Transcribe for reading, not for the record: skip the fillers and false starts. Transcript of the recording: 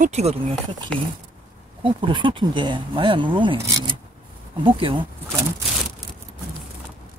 쇼티거든요, 쇼티. 고프로 쇼티인데 많이 안 올라오네요. 한번 볼게요, 일단.